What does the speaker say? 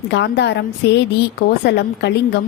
காந்தாரம், சேதி, கோசலம், கலிங்கம்,